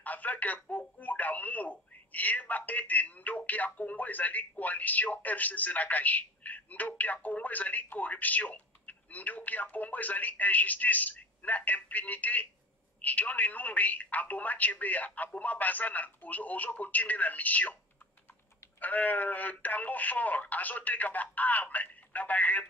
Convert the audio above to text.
Avec beaucoup d'amour, yeba ete ndoki ya Congo ezali coalition FCC na CACH. Ndoki ya Congo ezali corruption. Ndoki ya Congo ezali injustice na impunité. John Numbi aboma Chebeya, aboma Bazana, ozo kotinde na mission. Tango Fort azoteka ba arme na ba.